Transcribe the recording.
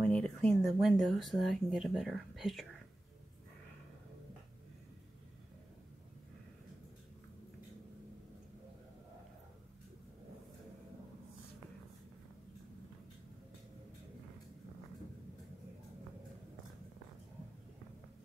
We need to clean the window so that I can get a better picture.